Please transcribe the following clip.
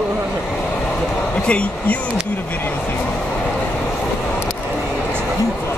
Okay, you do the video thing.